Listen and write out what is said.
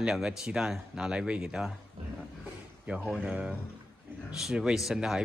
两个鸡蛋拿来喂给它，然后呢，是喂生的还。